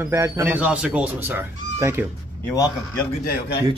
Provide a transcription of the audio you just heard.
Badge My name is Officer Goldsmith, sir. Thank you. You're welcome. You have a good day, okay? You